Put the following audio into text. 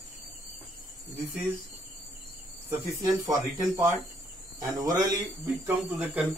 This is sufficient for written part, and orally we come to the conclusion.